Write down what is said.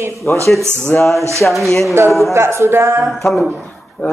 有一些纸啊、香烟啊， Terbuka sudah. 他们。